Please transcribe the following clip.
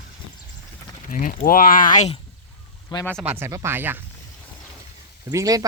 ยังไงว้าย ทำไมมาสะบัดใส่ป้าป๋ายอ่ะ ไปวิ่งเล่นไป